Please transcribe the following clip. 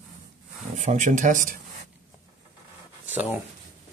Function test. So.